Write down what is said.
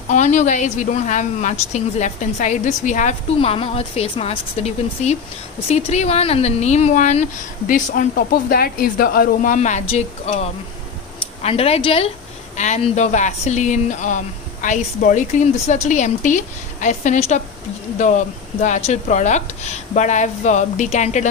On you guys, we don't have much things left inside this. We have two Mamaearth face masks that you can see, the C3 one and the Neem one. This on top of that is the Aromamigic under eye gel and the Vaseline ice body cream. This is actually empty. I finished up the actual product, but I've decanted.